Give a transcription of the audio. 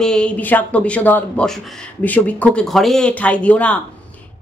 এই বিষাক্ত বিষধর বিষবৃক্ষকে ঘরে ঠাঁই দিও না।